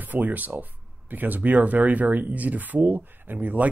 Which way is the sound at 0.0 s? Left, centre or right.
Right.